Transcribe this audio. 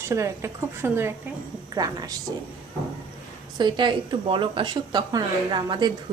মশলার একটা খুব সুন্দর একটা গ্রান আসছে। সো এটা একটু বলক আসুক, তখন আমরা আমাদের।